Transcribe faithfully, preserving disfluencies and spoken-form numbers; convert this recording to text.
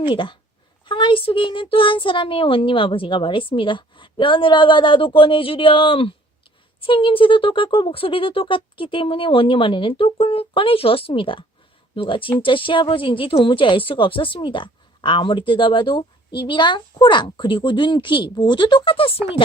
항아리 속에 있는 또 한 사람의 원님 아버지가 말했습니다. 며느라가 나도 꺼내주렴. 생김새도 똑같고 목소리도 똑같기 때문에 원님 아내는 또 꺼내주었습니다. 누가 진짜 시아버지인지 도무지 알 수가 없었습니다. 아무리 뜯어봐도 입이랑 코랑 그리고 눈, 귀 모두 똑같았습니다.